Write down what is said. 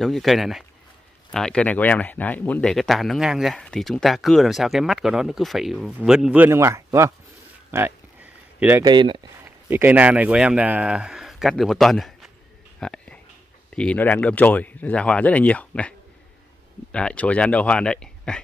Giống như cây này này. Đấy, cây này của em này, đấy, muốn để cái tàn nó ngang ra thì chúng ta cưa làm sao cái mắt của nó cứ phải vươn vươn ra ngoài, đúng không? Đấy. Thì đây cái cây na này của em là cắt được một tuần rồi. Đấy. Thì nó đang đâm chồi, nó ra hoa rất là nhiều này. Đấy, chồi ra đầu hoa đấy. Đấy.